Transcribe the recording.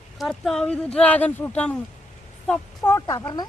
കർത്താവ്, ഇത് ഡ്രാഗൺ ഫ്രൂട്ടാണ്. സപ്പോട്ടാ പറഞ്ഞ.